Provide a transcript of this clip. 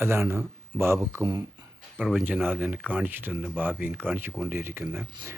അതാണ് ബാബക്കും പ്രപഞ്ചനാഥൻ കാണിച്ചു തന്ന ബാബയും കാണിച്ചു കൊണ്ടിരിക്കുന്ന.